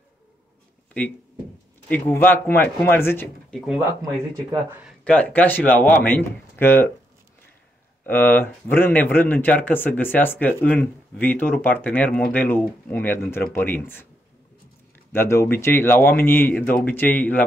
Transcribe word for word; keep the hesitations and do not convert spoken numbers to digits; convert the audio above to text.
E, e cumva, cum, ai, cum ar zice, e cumva, cum ai zice, ca, ca, ca și la oameni, că uh, vrând nevrând încearcă să găsească în viitorul partener modelul unuia dintre părinți. Dar de obicei, la oamenii, de obicei, la